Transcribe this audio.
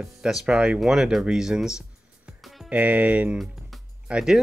That's probably one of the reasons. And I didn't